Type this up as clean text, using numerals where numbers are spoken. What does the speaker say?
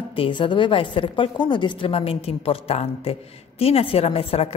Attesa doveva essere qualcuno di estremamente importante. Tina si era messa la